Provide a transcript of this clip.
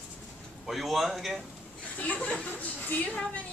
What you want again? Do you have any?